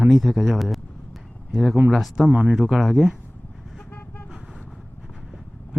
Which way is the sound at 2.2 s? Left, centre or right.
Right.